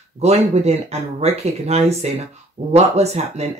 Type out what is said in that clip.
Going within and recognizing what was happening.